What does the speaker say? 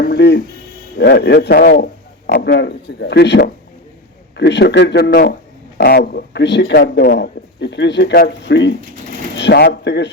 Family, এছাড়াও আপনার কৃষকের জন্য কৃষি কার্ড দেওয়া হবে। এই কৃষি কার্ড ফ্রি, সার থেকে।